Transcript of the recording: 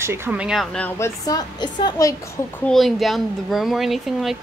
Actually coming out now, but it's not like cooling down the room or anything like